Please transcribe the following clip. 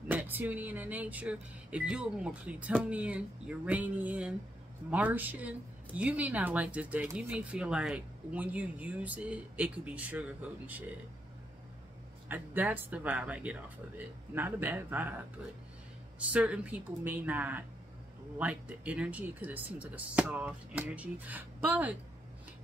Neptunian in nature. If you're more Plutonian, Uranian, Martian, you may not like this deck. You may feel like when you use it, it could be sugarcoating shit. That's the vibe I get off of it. Not a bad vibe, but certain people may not like the energy because it seems like a soft energy. But